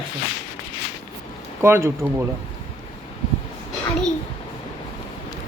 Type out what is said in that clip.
કોણ જૂઠું બોલો? અડી.